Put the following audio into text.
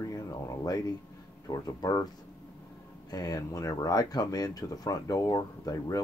On a lady towards a birth, and whenever I come into the front door, they